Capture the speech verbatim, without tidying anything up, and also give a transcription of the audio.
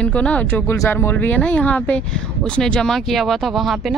इनको ना जो गुलजार मौलवी है ना यहाँ पे, उसने जमा किया हुआ था वहाँ पे ना।